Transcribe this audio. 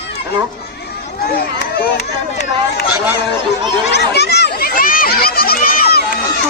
Hello.